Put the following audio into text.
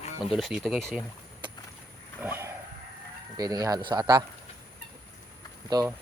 Madulas dito guys, yan. Pwedeng ihalo sa ata. Ito.